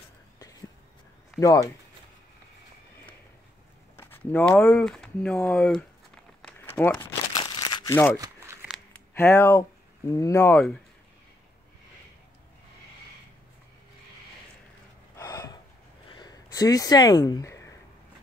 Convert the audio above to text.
No. No, no. What? No. Hell no. So you're saying